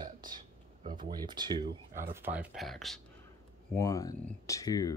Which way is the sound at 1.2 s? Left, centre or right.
Centre.